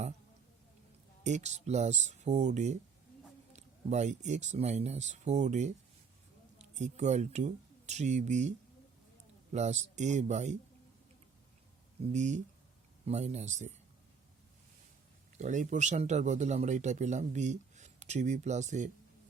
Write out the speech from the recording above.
X plus four a by x minus four a equal to three b plus a by b minus a। এবার এই পোর্শনটার বদলে আমরা এটা পেলাম, b three b plus a।